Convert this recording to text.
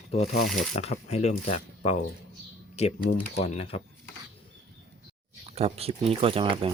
ตัวท่อหดนะครับ ให้เริ่มจากเป่า เก็บมุมก่อนนะครับ ครับคลิปนี้ก็จะมาแบ่ง